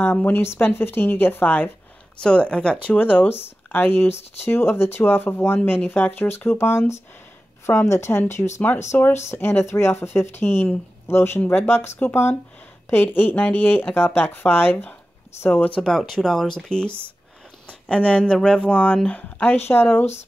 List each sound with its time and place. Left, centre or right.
0.0 s speech: left
2.2 s speech: centre; by 14.9 s left
15.8 s speech: centre; by 20.1 s left